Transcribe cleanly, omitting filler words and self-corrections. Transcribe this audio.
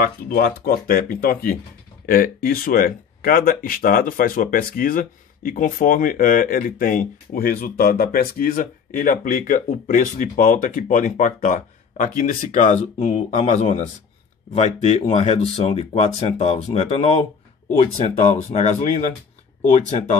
Do ato COTEPE. Então aqui, isso é, cada estado faz sua pesquisa e conforme ele tem o resultado da pesquisa, ele aplica o preço de pauta que pode impactar. Aqui nesse caso, no Amazonas, vai ter uma redução de 4 centavos no etanol, 8 centavos na gasolina, 8 centavos.